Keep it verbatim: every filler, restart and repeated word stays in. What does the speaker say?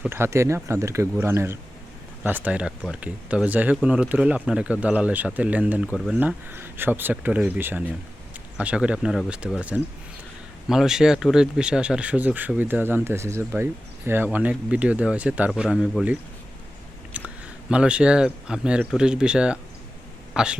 হাতে এনে আপনাদেরকে ঘুরানের রাস্তায় রাখবো আর কি। তবে যাই হোক, অনুরোধ রইল, আপনারা কেউ দালালের সাথে লেনদেন করবেন না সব সেক্টরের বিষয় নিয়ে। আশা করি আপনারা বুঝতে পারছেন। Malaysia tourist visa আসার সুযোগ সুবিধা জানতে এসেছে ভাই, অনেক ভিডিও দেওয়া হয়েছে, তারপর আমি বলি, মালয়েশিয়া আপনার ট্যুরিস্ট ভিসা আসলে।